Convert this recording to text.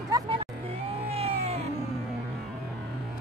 Jasmine.